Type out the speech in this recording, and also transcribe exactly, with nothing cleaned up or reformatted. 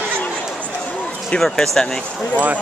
People are pissed at me. Why?